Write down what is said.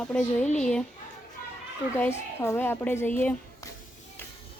આપણે જોઈ લઈએ. તો ગાઈસ, હવે આપણે જઈએ.